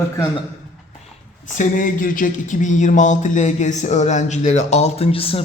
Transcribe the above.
Bakın, seneye girecek 2026 LGS öğrencileri 6. Sınıf.